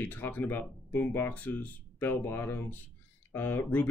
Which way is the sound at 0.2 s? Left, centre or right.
Left.